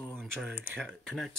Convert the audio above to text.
I'm trying to connect.